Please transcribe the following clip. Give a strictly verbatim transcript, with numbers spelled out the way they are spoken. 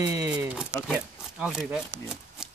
Yeah. Okay. Yeah, I'll do that. Yeah.